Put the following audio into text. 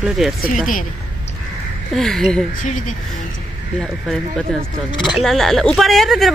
हेर्छ। ल उपर हेर्नु कति चल्छ। ल ल ल उपर हेर्न।